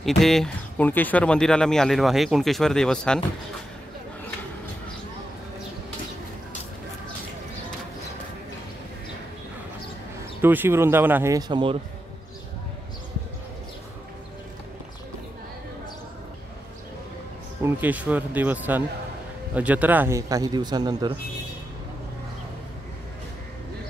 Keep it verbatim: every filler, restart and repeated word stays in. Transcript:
इथे कुणकेश्वर मंदिराला मी आलेलो आहे, कुणकेश्वर देवस्थान. तुळशी वृंदावन आहे समोर. कुणकेश्वर देवस्थान जत्रा आहे काही दिवसांनंतर.